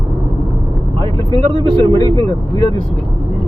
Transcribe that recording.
ఇట్లా ఫింగర్ చూపిస్తుంది, middle finger video తీస్తుంది.